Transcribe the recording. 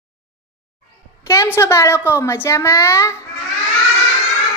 કેમ છો બાળકો, મજામાં?